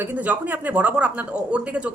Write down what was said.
কিন্তু যখনই আপনি বরাবর আপনার ওর দিকে চোখ।